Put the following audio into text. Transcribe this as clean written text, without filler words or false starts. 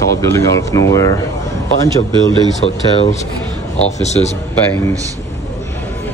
Tall building out of nowhere. Bunch of buildings, hotels, offices, banks.